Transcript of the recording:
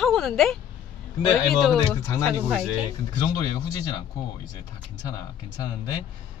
확 오는데? 근데 아니 뭐 월미도 근데 그 장난이고 이제 작은 바이킹? 근데 그 정도로 얘가 후지진 않고 이제 다 괜찮아. 괜찮은데.